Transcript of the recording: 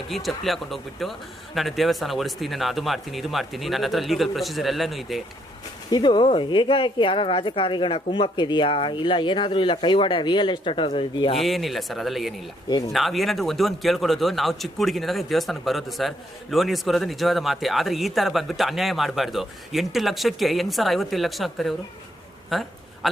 ಚಪ್ಪಲಿ ಹಾಕೊಂಡು ಹೋಗ್ಬಿಟ್ಟು ನಾನು ದೇವಸ್ಥಾನ ಓಡಿಸ್ತೀನಿ, ನಾನು ಅದು ಮಾಡ್ತೀನಿ, ಇದು ಮಾಡ್ತೀನಿ, ನನ್ನ ಹತ್ರ ಲೀಗಲ್ ಪ್ರೊಸೀಜರ್ ಎಲ್ಲನೂ ಇದೆ. ಇದು ಏಕಾಏಕಿ ಯಾರ ರಾಜಕಾರಣಿಗಳ ಕುಮ್ಮಕ್ಕಿದೆಯಾ, ಇಲ್ಲ ಏನಾದ್ರೂ ಇಲ್ಲ ಕೈವಾಡ ರಿಯಲ್ ಎಸ್ಟೇಟ್ ಇದೆಯಾ? ಏನಿಲ್ಲ ಸರ್, ಅದೆಲ್ಲ ಏನಿಲ್ಲ. ಏನಿಲ್ಲ. ನಾವೇನಾದ್ರೂ ಒಂದೇ ಒಂದು ಕೇಳ್ಕೊಡೋದು, ನಾವು ಚಿಕ್ಕ ಹುಡುಗಿನಾಗ ದೇವಸ್ಥಾನಕ್ಕೆ ಬರೋದು ಸರ್, ಲೋನ್ ಇಸ್ಕೊರೋದು ನಿಜವಾದ ಮಾತೆ. ಆದ್ರೆ ಈ ತರ ಬಂದ್ಬಿಟ್ಟು ಅನ್ಯಾಯ ಮಾಡಬಾರ್ದು. 8 ಲಕ್ಷಕ್ಕೆ ಹೆಂಗ್ ಸರ್ 57 ಲಕ್ಷ ಹಾಕ್ತಾರೆ ಅವರು?